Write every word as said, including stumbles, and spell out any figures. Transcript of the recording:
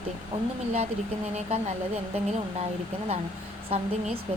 ഒന്നുമില്ലാതിരിക്കുന്നതിനേക്കാൾ നല്ലത് എന്തെങ്കിലും ഉണ്ടായിരിക്കുന്നതാണ്. Something is.